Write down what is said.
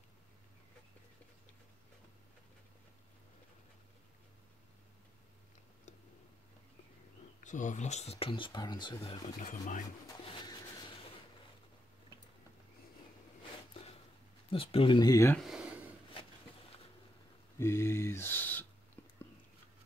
So I've lost the transparency there, but never mind. This building here is